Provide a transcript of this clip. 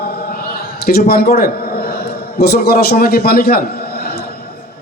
কিছু পান করেন? গোসল করার সময় কি পানি খান?